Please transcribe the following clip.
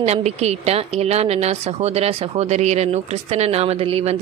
ನಂಬಿಕೆ ಇಟ್ಟ ಎಲ್ಲ ನನ್ನ ಸಹೋದರ ಸಹೋದರಿಯರನ್ನು ಕ್ರಿಸ್ತನ ನಾಮದಲ್ಲಿ.